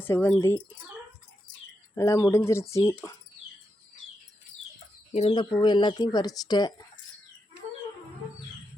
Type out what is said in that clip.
செவ்வந்தி எல்லாம் முடிஞ்சிருச்சு. இருந்த பூ எல்லாத்தையும் பறிச்சிட்டேன்.